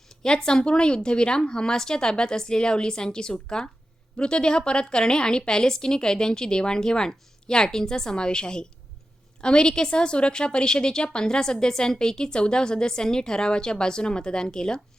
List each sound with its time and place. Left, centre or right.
0.2 s speech: centre